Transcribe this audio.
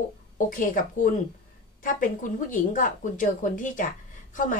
โอเคกับคุณ ถ้าเป็นคุณผู้หญิงก็คุณเจอคนที่จะเข้ามา